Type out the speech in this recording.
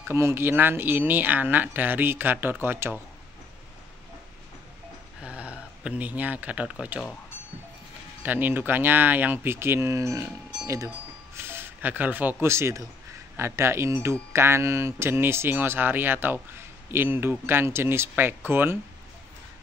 Kemungkinan ini anak dari Gatotkaca. Benihnya Gatotkaca. Dan indukannya yang bikin itu gagal fokus itu. Ada indukan jenis Singosari atau indukan jenis Pegon.